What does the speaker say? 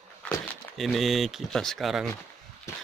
Ini kita sekarang.